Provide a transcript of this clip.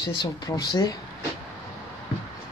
Sur le plancher.